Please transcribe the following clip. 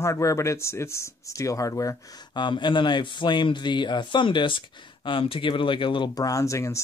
Hardware, but it's steel hardware. And then I flamed the thumb disc to give it like a little bronzing and